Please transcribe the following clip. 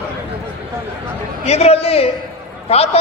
ಇದರಲ್ಲಿ ಖಾತಾ.